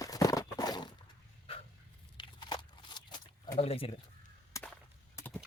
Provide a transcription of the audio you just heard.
ரெண்டாவது ஈஸியாக இருக்குது.